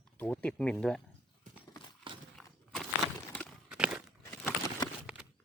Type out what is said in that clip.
โอ้ติดหมิ่นด้วย